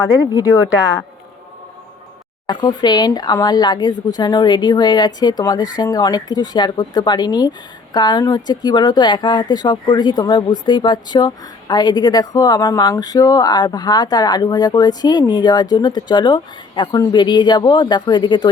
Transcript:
আমাদের ভিডিওটা। দেখো ফ্রেন্ড, আমার লাগেজ গুছানো রেডি হয়ে গেছে। তোমাদের সঙ্গে অনেক কিছু শেয়ার করতে পারিনি, কারণ হচ্ছে কি বলো তো, একা হাতে সব করেছি, তোমরা বুঝতেই পারছো। আর এদিকে দেখো আমার মাংস আর ভাত আর আলু ভাজা করেছি নিয়ে যাওয়ার জন্য। তো চলো এখন বেরিয়ে যাব। দেখো এদিকে।